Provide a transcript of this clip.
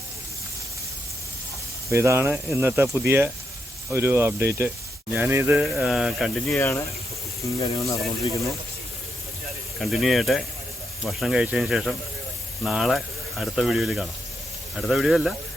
അപ്പോൾ ഇതാണ് ഇന്നത്തെ പുതിയ ഒരു അപ്ഡേറ്റ്. ഞാനിത് കണ്ടിന്യൂ ചെയ്യാണ്. കുക്കിംഗ് കാര്യങ്ങൾ നടന്നുകൊണ്ടിരിക്കുന്നു. കണ്ടിന്യൂ ചെയ്യട്ടെ. ഭക്ഷണം കഴിച്ചതിന് ശേഷം നാളെ അടുത്ത വീഡിയോയിൽ കാണാം. അടുത്ത വീഡിയോ അല്ല.